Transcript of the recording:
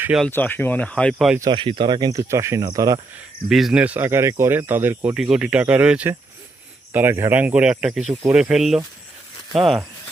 শিয়াল চাষি মানে হাইফাই চাষি, তারা কিন্তু চাষি না, তারা বিজনেস আকারে করে, তাদের কোটি কোটি টাকা রয়েছে, তারা ঘেরাং করে একটা কিছু করে ফেললো, হ্যাঁ।